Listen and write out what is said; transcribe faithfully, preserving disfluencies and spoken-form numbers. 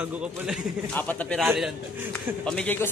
Bago ka pala. Apat na Ferrari lang. Pamigay ko.